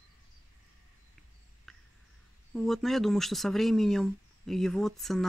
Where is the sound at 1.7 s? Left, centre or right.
Centre.